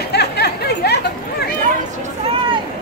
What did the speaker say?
Yeah, of course.